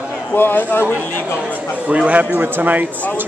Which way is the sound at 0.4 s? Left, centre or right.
Left.